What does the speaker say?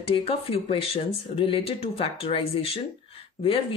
Take a few questions related to factorization where we